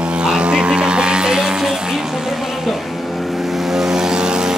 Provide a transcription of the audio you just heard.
Artística 48, irse preparando.